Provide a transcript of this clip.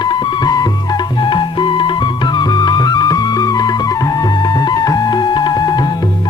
(no speech)